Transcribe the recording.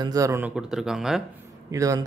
Sensor ஒன்று கொடுத்துருக்காங்க. இது வந்து.